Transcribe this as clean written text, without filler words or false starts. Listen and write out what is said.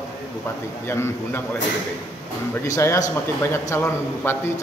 Bupati yang diundang oleh DPP. Bagi saya semakin banyak calon bupati,